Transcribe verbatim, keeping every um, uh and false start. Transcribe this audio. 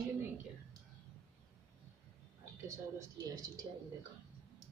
नहीं क्या? ଆର୍ କେ ସାହୁର ସ୍ତ୍ରୀ ଆସିଛି, ଠିଆ ହେଇକି ଦେଖ।